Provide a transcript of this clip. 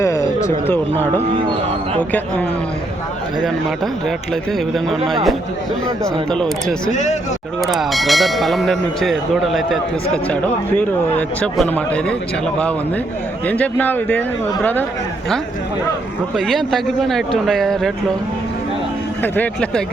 చెప్తూ ఉన్నాడు. ఓకే, అదే అన్నమాట. రేట్లు అయితే ఈ విధంగా ఉన్నాయి సంతలో వచ్చేసి. ఇక్కడ కూడా బ్రదర్ పలమనేరు నుంచి దూడలు అయితే తీసుకొచ్చాడు. ప్యూర్ హెచ్ఎఫ్ అనమాట. ఇది చాలా బాగుంది. ఏం చెప్పినావు ఇది బ్రదర్? 30. ఏం తగ్గిపోయినట్టు ఉన్నాయి రేట్లు? రేట్లే తగ్గి.